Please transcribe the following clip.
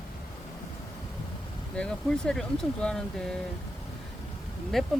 내가 불새를 엄청 좋아하는데 몇 번.